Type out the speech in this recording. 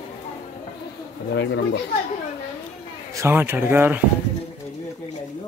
अजय भाई मैं साह चढ़ गया यार।